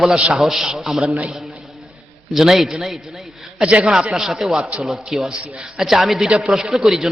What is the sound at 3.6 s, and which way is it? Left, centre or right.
Speech, right.